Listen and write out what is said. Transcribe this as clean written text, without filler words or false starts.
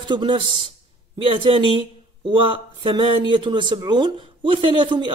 نكتب نفس 278 و300.